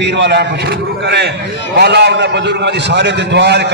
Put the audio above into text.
پیر والا کوں شروع کریں۔ مولا انہاں بزرگاں دی سارے تے دعا۔